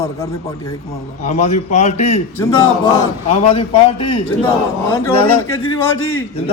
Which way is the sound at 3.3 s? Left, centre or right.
Left.